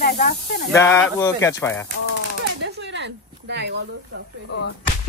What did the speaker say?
That will catch fire. Oh. This way then. Die, all those stuff. Oh.